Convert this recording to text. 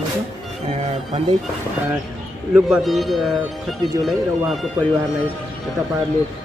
भन्दै लोकबहादुर खत्रीज्यूलाई र उहाँको परिवारलाई तपाईँहरूले।